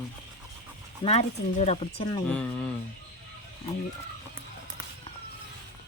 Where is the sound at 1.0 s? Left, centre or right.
Centre.